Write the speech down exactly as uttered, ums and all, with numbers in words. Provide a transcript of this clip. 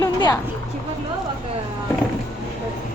ఉందా? చివర్లో ఒక.